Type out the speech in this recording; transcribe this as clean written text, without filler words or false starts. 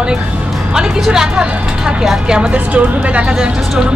অনেক অনেক কিছু রাখা থাকে আর কি। আমাদের স্টোর রুমে দেখা যায় একটা স্টোর রুম।